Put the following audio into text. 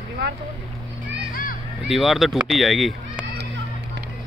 दीवार तो टूटी जाएगी।